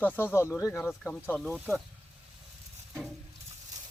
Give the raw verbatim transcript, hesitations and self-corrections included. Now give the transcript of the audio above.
तसाच आलो रे, घराचं काम चालू होतं.